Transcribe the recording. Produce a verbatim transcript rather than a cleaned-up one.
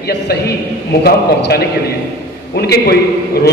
या सही मुकाम पहुंचाने के लिए उनके कोई।